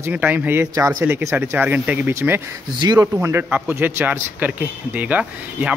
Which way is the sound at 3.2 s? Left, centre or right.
Right.